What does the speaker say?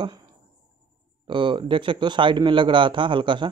तो देख सकते हो साइड में लग रहा था हल्का सा।